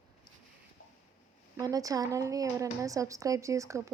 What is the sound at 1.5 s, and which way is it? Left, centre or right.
A woman's voice, centre.